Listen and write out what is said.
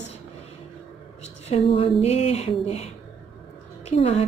باش تفهموها مليح مليح كيما.